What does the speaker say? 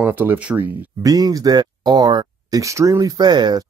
enough to lift trees. Beings that are extremely fast.